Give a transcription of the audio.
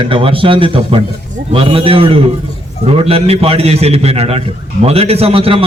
వర్షాన్ని తప్పంట. వరుణదేవుడు రోడ్లన్నీ పాడు చేసి వెళ్ళిపోయినాడు అంట. మొదటి సంవత్సరం.